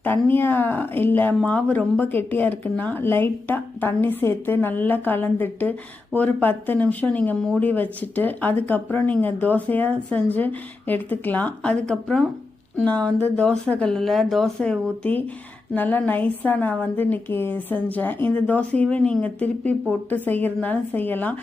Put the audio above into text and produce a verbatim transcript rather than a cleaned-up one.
தண்ணியாக இல்லை, மாவு ரொம்ப கெட்டியாக இருக்குன்னா லைட்டாக தண்ணி சேர்த்து நல்லா கலந்துட்டு ஒரு பத்து நிமிஷம் நீங்கள் மூடி வச்சுட்டு அதுக்கப்புறம் நீங்கள் தோசையாக செஞ்சு எடுத்துக்கலாம். அதுக்கப்புறம் நான் வந்து தோசை கல்லில் தோசையை ஊற்றி நல்லா நைஸாக நான் வந்து இன்றைக்கி செஞ்சேன். இந்த தோசையவே நீங்கள் திருப்பி போட்டு செய்கிறதுனாலும் செய்யலாம்.